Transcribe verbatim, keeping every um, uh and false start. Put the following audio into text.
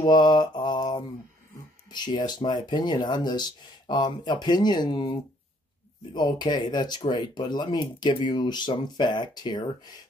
Um, she asked my opinion on this. Um, opinion, okay, that's great, but let me give you some fact here.